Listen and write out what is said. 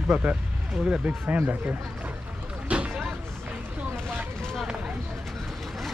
About that. Look at that big fan back there.